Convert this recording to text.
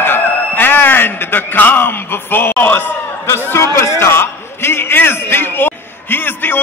And the calm before the superstar. He is the.